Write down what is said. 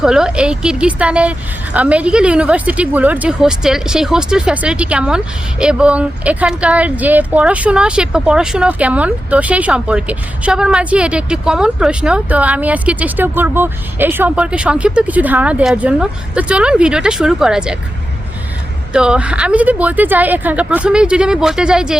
হলো এই কিরগিজস্তানের মেডিকেল ইউনিভার্সিটিগুলোর যে হোস্টেল, সেই হোস্টেল ফ্যাসিলিটি কেমন এবং এখানকার যে পড়াশোনা, সে পড়াশোনা কেমন, তো সেই সম্পর্কে সবার মাঝে এটা একটি কমন প্রশ্ন। তো আমি আজকে চেষ্টা করব এই সম্পর্কে সংক্ষিপ্ত কিছু ধারণা দেওয়ার জন্য। তো চলুন ভিডিওটা শুরু করা যাক। তো আমি যদি বলতে চাই এখানকার, প্রথমেই যদি আমি বলতে চাই যে